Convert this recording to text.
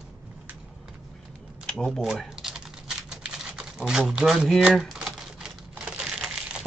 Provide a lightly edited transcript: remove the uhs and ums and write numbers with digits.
Oh boy. Almost done here.